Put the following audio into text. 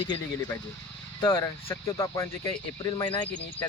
केली गेली पाहिजे. तर शक्यतो आपण जे काही एप्रिल महिना आहे की नाही, त्या